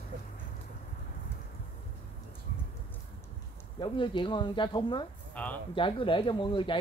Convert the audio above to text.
Giống như chuyện con cha Thung đó. Chạy cứ để cho mọi người chạy.